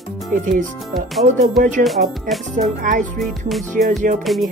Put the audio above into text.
It is an older version of Epson i3200 printing.